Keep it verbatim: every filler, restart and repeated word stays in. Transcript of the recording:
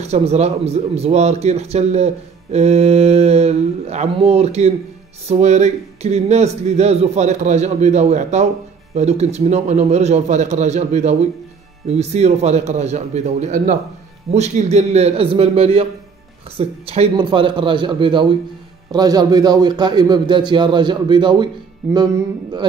حتى مزوار، كاين حتى عمور، كاين الصويري، كاين الناس اللي دازوا فريق الرجاء البيضاوي عطاو، وهادو كنتمناهم انهم يرجعوا لفريق الرجاء البيضاوي ويسيروا فريق الرجاء البيضاوي، لأن مشكل ديال الأزمة المالية خصك تحيد من فريق الرجاء البيضاوي. الرجاء البيضاوي قائمة بذاتها، الرجاء البيضاوي.